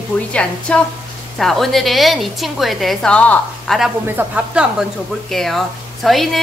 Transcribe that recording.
보이지 않죠? 자, 오늘은 이 친구에 대해서 알아보면서 밥도 한번 줘볼게요. 저희는